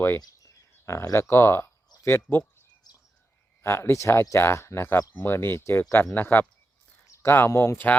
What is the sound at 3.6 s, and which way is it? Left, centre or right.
Speech, left.